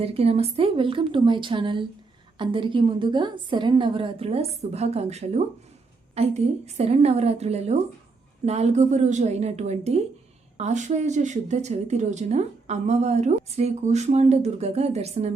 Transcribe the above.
అందరికీ నమస్తే, welcome to my channel. అందరికీ ముందుగా శరన్నవరాత్రుల శుభాకాంక్షలు. అయితే శరన్నవరాత్రులలో నాలుగవ రోజు అయినటువంటి ఆశ్వయుజ శుద్ధ చవితి రోజున అమ్మవారు శ్రీ కూష్మాండ దుర్గగా దర్శనం.